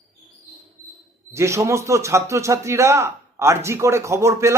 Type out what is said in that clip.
যে সমস্ত ছাত্রছাত্রীরা আরজি করে খবর পেলাম।